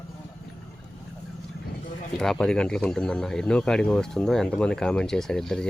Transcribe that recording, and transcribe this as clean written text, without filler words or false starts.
Draw 10 గంటలకు ఉంటుందన్న. ఎన్నో కాడిగా వస్తుందో ఎంతమంది కామెంట్ చేశారు ఇద్దరు.